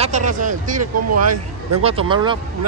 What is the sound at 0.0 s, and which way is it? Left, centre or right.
Speech, right.